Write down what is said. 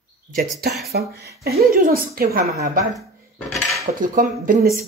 جات تحفة. هنا نجوزو نسقيوها مع بعض. قلت لكم بالنسبة.